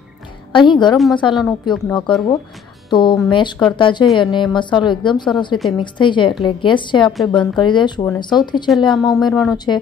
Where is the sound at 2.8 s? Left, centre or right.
Centre.